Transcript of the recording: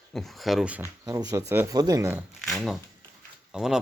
Ну, хороша, хороша це F1, а вона.